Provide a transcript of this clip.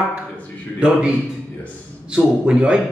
Yes, you should don't eat. Yes. So when your wife